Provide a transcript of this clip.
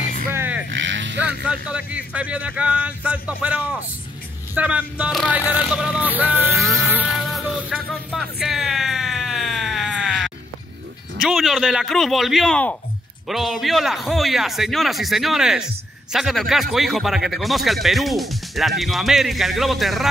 Quispe. Gran salto de Quispe, viene acá el salto feroz. Tremendo rider el número 12. La lucha con Vázquez. Junior de la Cruz volvió. Volvió la joya, señoras y señores. Sácate el casco, hijo, para que te conozca el Perú, Latinoamérica, el globo terráqueo.